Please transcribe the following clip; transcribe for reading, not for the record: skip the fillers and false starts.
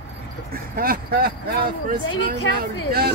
First time out, you got